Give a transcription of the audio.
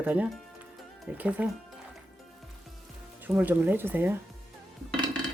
거든요. 이렇게 해서 조물조물 해주세요.